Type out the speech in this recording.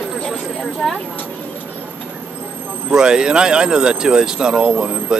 Right, and I know that too. It's not all women, but.